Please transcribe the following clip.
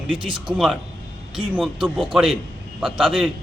নীতিশ কুমার কী মন্তব্য করেন বা তাদের।